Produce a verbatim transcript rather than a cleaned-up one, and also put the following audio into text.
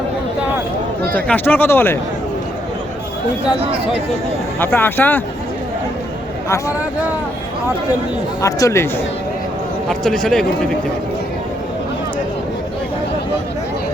পঞ্চাশ। কাস্টমার কত বলে? পঁয়তাল্লিশ, ছয়চল্লিশ। আপনার আশা? আমার আশা আটচল্লিশ। আটচল্লিশ। আটচল্লিশ হলে এই গরুটি বিক্রি হবে।